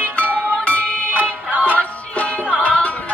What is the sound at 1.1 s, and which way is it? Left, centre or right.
Music, right.